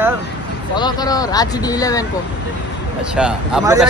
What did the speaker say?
Follow करो राज D11 को। अच्छा, आप लोग का।